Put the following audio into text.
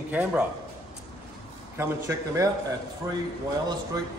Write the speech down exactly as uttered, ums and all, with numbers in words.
Canberra. Come and check them out at three Whyalla Street.